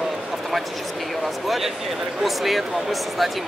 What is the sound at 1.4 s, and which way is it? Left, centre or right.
Speech, centre.